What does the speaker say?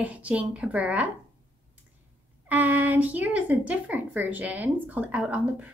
Jane Cabrera. And here is a different version. It's called Out on the